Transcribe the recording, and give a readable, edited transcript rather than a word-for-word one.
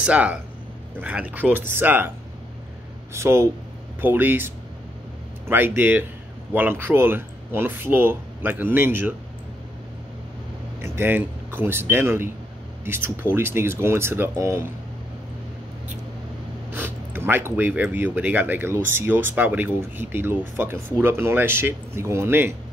Side. And I had to cross the side. So police right there while I'm crawling on the floor like a ninja. And then coincidentally, these two police niggas go into the microwave area where they got like a little CO spot where they go heat their little fucking food up and all that shit. They go in there.